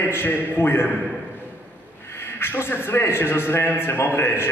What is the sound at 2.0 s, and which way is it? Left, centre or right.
A man's voice, left.